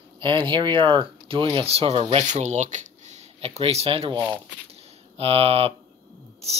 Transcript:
And here we are doing a sort of a retro look at Grace VanderWaal.